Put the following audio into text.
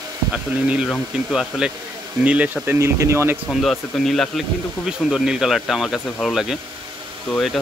আসলে নীল রং কিন্তু আসলে নীলের সাথে নীলকে নিয়ে অনেক ছন্দ আছে। তো নীল আসলে কিন্তু খুবই সুন্দর, নীল কালারটা আমার কাছে ভালো লাগে। তো এটা।